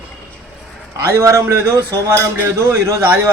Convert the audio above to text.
ఆదివారం లేదు, సోమవారం లేదు, ఈరోజు ఆదివారం.